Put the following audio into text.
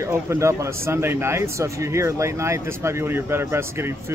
Opened up on a Sunday night, so if you're here late night, this might be one of your better bets getting food.